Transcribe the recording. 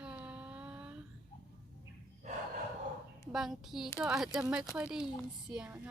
บางทีก็อาจจะไม่ค่อยได้ยินเสียงนะคะ